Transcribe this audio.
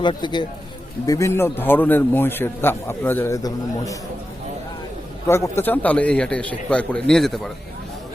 হাট থেকে বিভিন্ন ধরনের মহিষের দাম। আপনারা যারা এই ধরনের মহিষ ক্রয় করতে চান, তাহলে এই হাটে এসে ক্রয় করে নিয়ে যেতে পারেন।